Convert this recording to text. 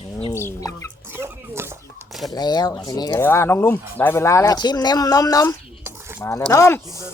นี่ เสร็จแล้วทีนี้ก็ เสร็จแล้วอ่ะน้องนุ่มได้เวลาแล้ว มาชิมนมนมนม มาแล้ว นม